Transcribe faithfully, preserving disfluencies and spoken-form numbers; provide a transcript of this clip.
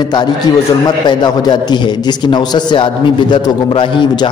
तारीकी व ज़ुल्मत पैदा हो जाती है, जिसकी नौसत से आदमी बिदअत व गुमराही।